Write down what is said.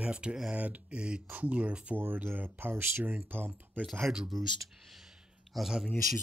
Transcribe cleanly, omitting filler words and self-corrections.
Have to add a cooler for the power steering pump, but it's a Hydroboost. I was having issues